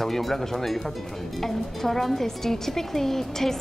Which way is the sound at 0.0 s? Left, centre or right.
Centre.